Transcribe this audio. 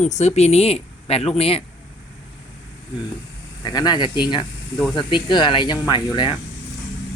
ซื้อปีนี้แบตลูกนี้ แต่ก็น่าจะจริงอะดูสติกเกอร์อะไรยังใหม่อยู่แล้ว